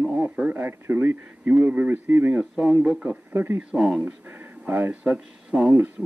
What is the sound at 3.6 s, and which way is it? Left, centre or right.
Speech, centre.